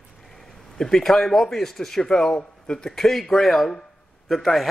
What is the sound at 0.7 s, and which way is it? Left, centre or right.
A man's voice, centre.